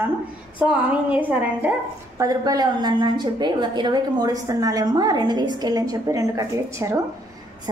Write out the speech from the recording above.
So ఆమె ఏం చేశారంటే 10 రూపాయలే ఉందన్న అని చెప్పి 20కి 3 ఇస్తున్నాలేమ్మా, 2 తీసుకెళ్ళి అని చెప్పి 2 కట్టలు ఇచ్చారు.